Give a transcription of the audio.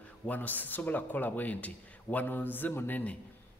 Wano sisobola kukola bwe nti, wano nze munene.